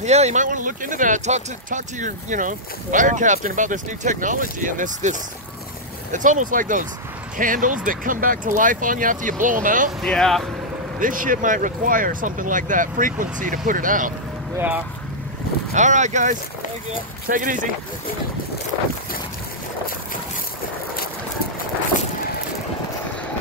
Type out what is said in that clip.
Yeah, you might want to look into that. Talk to your, you know, fire captain about this new technology and this. It's almost like those candles that come back to life on you after you blow them out. Yeah. This shit might require something like that frequency to put it out. Yeah. All right, guys. Thank you. Take it easy.